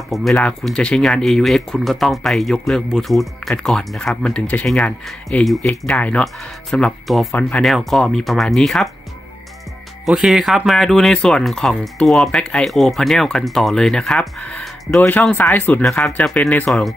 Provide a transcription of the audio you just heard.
ผมเวลาคุณจะใช้งาน AUX คุณก็ต้องไปยกเลิกบลูทูธกันก่อนนะครับ มันถึงจะใช้งาน AUX ได้เนาะสำหรับตัว Front Panel ก็มีประมาณนี้ครับ โอเคครับ มาดูในส่วนของตัว Back IO Panel กันต่อเลยนะครับ โดยช่องซ้ายสุดนะครับ จะเป็นในส่วนของ